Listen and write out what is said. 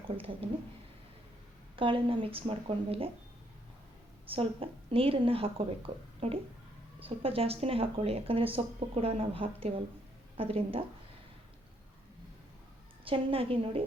ಮಾಡ್ಕೊಳ್ತಾ ಇದ್ದೀನಿ. ಕಾಳನ್ನು ಮಿಕ್ಸ್ ಮಾಡ್ಕೊಂಡ್ಮೇಲೆ ಸ್ವಲ್ಪ ನೀರನ್ನು ಹಾಕ್ಕೋಬೇಕು. ನೋಡಿ, ಸ್ವಲ್ಪ ಜಾಸ್ತಿನೇ ಹಾಕ್ಕೊಳ್ಳಿ, ಯಾಕಂದರೆ ಸೊಪ್ಪು ಕೂಡ ನಾವು ಹಾಕ್ತೀವಲ್ವ, ಅದರಿಂದ ಚೆನ್ನಾಗಿ ನೋಡಿ.